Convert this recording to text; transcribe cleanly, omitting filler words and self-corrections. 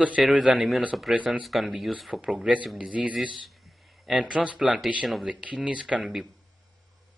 Steroids and immunosuppressants can be used for progressive diseases, and transplantation of the kidneys can be.